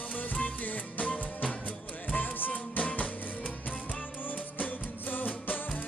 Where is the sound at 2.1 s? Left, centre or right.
Left.